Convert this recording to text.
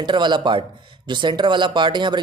वाला पार्ट, जो सेंटर वाला पार्ट है यहाँ पर।